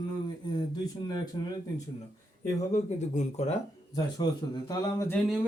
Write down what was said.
2 0 1 0 3 0, এভাবেও কিন্তু গুণ করা যায় সহজ পদ্ধতিতে। তাহলে আমরা যে নিয়মে।